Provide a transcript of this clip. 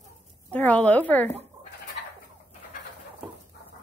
They're all over.